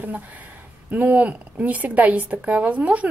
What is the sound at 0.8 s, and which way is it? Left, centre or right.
A woman's voice, right.